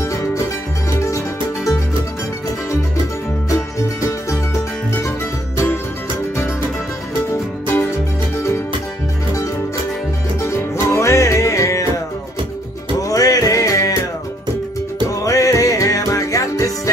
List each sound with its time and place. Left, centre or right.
0.0 s music: left
7.6 s music: left
10.4 s music: left
13.1 s music: left
15.0 s music: left